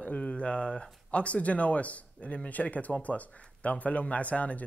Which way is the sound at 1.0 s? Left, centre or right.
Left.